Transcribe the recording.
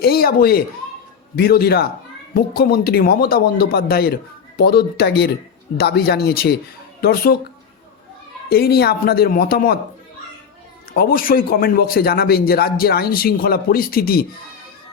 এই আবহে বিরোধীরা মুখ্যমন্ত্রী মমতা বন্দ্যোপাধ্যায়ের পদত্যাগের দাবি জানিয়েছে। দর্শক, এই নিয়ে আপনাদের মতামত অবশ্যই কমেন্ট বক্সে জানাবেন যে রাজ্যের আইন শৃঙ্খলা পরিস্থিতি।